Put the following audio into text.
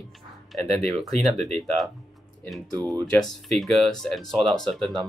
And then they will clean up the data into just figures and sort out certain